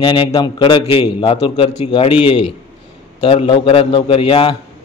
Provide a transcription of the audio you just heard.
Engine एकदम कडक आहे, लातूरकरची गाडी आहे. तर लवकरात लवकर या.